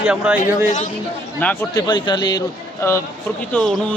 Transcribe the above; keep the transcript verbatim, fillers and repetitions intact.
আমরা এইভাবে যদি না করতে পারি, তাহলে এর আহ, প্রকৃত অনুভূতি।